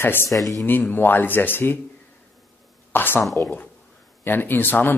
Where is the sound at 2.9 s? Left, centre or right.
Left.